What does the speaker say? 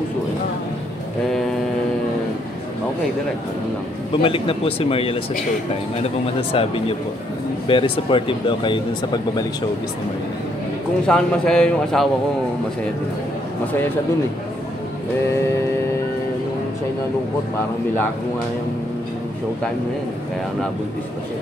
Puso eh. Eh, okay, direct. Ano lang. Bumalik na po si Mariela sa Showtime. Ano pong masasabi niyo po? Very supportive daw kayo dun sa pagbabalik showbiz ni Mariela. Kung saan masaya yung asawa ko, masaya din ako. Masaya siya dun eh. Eh, nung siya'y nalungkot, parang milagro nga yung Showtime na yan eh. Kaya nabuntis pa siya.